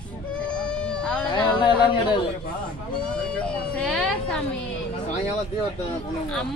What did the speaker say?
அவ்வளவுதான். எல்லாரும் கிடையாது. சரி சாமி. சாயங்காலம் தீவர்த்தனை.